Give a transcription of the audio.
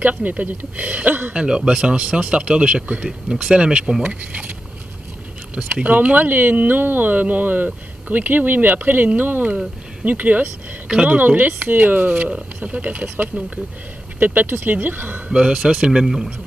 Carte, mais pas du tout. Alors, bah, c'est un starter de chaque côté. Donc Salamèche pour moi. Toi, c'était Alors moi, les noms, Gruikui, oui, mais après les noms Nucléos. Les noms en anglais, c'est un peu catastrophe, donc je vais peut-être pas tous les dire. Bah ça, c'est le même nom. Là.